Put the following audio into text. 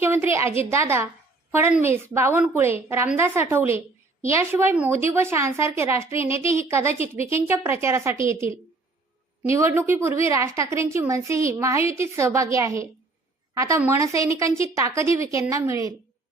मुख्यमंत्री अजितदादा, फडणवीस, बावनकुळे, रामदास आठवले याशिवाय मोदी व शहांसारखे राष्ट्रीय नेतेही कदाचित विखेंच्या प्रचारासाठी येतील. निवडणुकीपूर्वी राज ठाकरेंची मनसेही महायुतीत सहभागी आहे. आता मनसैनिकांची ताकदही विखेंना मिळेल.